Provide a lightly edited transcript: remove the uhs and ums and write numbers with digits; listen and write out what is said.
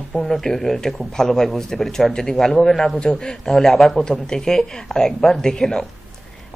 সম্পূর্ণ টিউটোরিয়ালটা খুব ভালোভাবে বুঝতে পেরেছো। আর যদি ভালোভাবে না বুঝো তাহলে আবার প্রথম থেকে আর একবার দেখে নাও।